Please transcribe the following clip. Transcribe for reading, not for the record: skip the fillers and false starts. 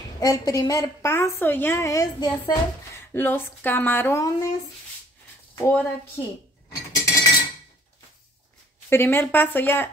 El primer paso ya es de hacer los camarones por aquí. Primer paso ya.